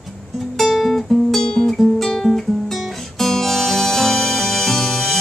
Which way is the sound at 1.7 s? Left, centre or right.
Centre.